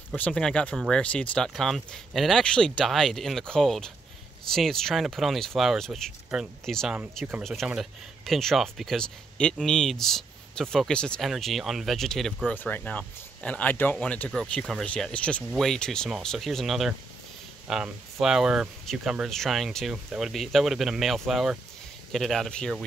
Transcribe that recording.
Or something I got from rareseeds.com, and it actually died in the cold. See, it's trying to put on these flowers, which are these cucumbers, which I'm going to pinch off because it needs to focus its energy on vegetative growth right now. And I don't want it to grow cucumbers yet. It's just way too small. So here's another flower, cucumbers trying to, that would have been a male flower. Get it out of here.